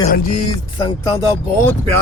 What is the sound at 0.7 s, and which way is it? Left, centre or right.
Chopping, centre.